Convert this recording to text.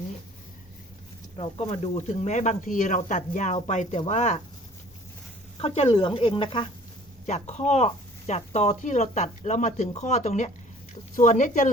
เราก็มาดูถึงแม้บางทีเราตัดยาวไปแต่ว่า เขาจะเหลืองเองนะคะ จากข้อจากตอที่เราตัดแล้วมาถึงข้อตรงเนี้ย ส่วนนี้จะ